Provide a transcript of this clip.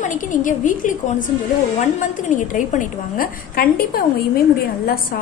மணிக்கு நீங்கள் வீக்லி கோன்ஸ்ன்னு சொல்லி ஒரு 1 மந்த்துக்கு நீங்கள் ட்ரை பண்ணிட்டு வாங்க. கண்டிப்பாக உங்கள் இமை முடியை நல்லா.